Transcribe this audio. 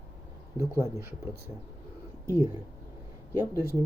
Докладніше про це. Ігри. Я буду знімати.